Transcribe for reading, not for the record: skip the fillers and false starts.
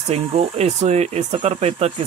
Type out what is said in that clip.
Tengo esta carpeta que